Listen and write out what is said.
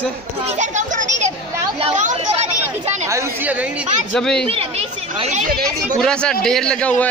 सभी पूरा सा ढेर लगा हुआ है।